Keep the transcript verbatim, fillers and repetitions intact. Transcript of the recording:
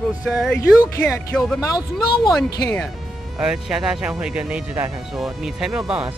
Will say, "You can't kill the mouse, no one can." 而其他大象会跟那只大象说：“你才没有办法。”